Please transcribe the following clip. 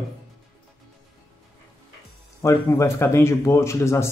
Olha como vai ficar bem de boa a utilização.